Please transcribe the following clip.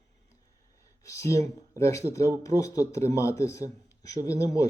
Всім решта треба просто триматися, що ви не можете.